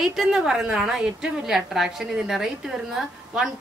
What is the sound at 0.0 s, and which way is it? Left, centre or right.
A woman's voice, centre.